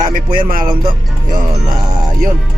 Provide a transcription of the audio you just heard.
Marami po yan mga kaundo. Yun, yun.